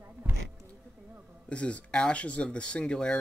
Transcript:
This is Ashes of the Singularity.